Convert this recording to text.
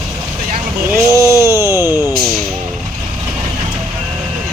โอ้